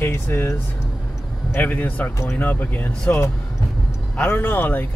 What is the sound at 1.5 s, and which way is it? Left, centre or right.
Speech, left.